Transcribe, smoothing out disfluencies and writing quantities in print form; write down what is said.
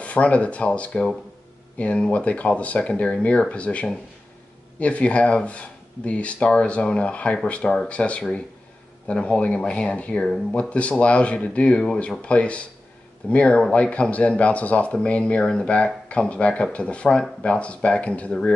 Front of the telescope in what they call the secondary mirror position if you have the Starizona Hyperstar accessory that I'm holding in my hand here. And what this allows you to do is replace the mirror where light comes in, bounces off the main mirror in the back, comes back up to the front, bounces back into the rear.